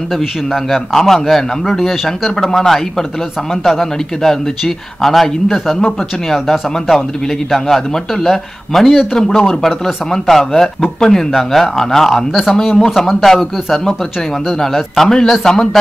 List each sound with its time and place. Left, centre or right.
0.7 s a man's voice: centre
10.1 s a man's voice: centre
14.7 s speech: centre
15.0 s a man's voice: centre